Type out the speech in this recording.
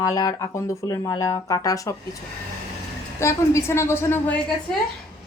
মালার আকন্দ ফুলের মালা কাটা সব কিছু। তো এখন বিছানা গোছানো হয়ে গেছে।